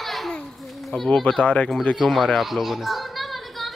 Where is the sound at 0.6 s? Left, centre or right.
Centre.